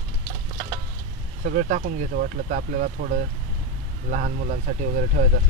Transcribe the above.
सगळं टाकून घ्यायचं वाटलं तर आपल्याला थोडं लहान मुलांसाठी वगैरे ठेवायचं.